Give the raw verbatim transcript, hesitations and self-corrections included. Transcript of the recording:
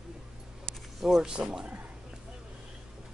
George somewhere.